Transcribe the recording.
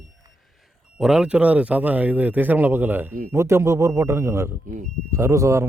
ஒரு ஆள் சொன்னார், சாதா இது தேசியமலை பக்கத்தில் 150 போர் போட்டேன்னு சொன்னார். சர்வசாதாரண.